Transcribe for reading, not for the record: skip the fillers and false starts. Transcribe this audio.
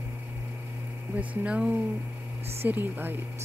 With no city lights.